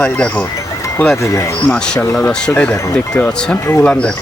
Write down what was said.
ভাই দেখো কোথায় থেকে হবে। মাশাআল্লাহ দর্শক এই দেখো। দেখতে পাচ্ছেন। উলান দেখো।